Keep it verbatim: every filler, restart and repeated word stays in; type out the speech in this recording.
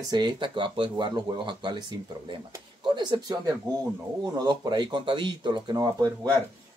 Esta que va a poder jugar los juegos actuales sin problema. Con excepción de alguno, uno, dos por ahí contaditos, los que no va a poder jugar.